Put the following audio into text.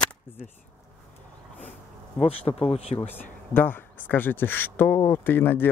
Здесь. Вот что получилось. Да, скажите, что ты наделал?